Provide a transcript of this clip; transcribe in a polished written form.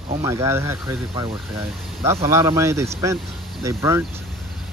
Oh my God, they had crazy fireworks, guys. That's a lot of money they spent. They burnt.